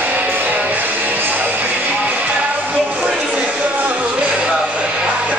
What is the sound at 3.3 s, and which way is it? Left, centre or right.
Music, right.